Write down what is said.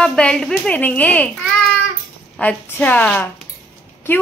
आप बेल्ट भी पहनेंगे? अच्छा, क्यों?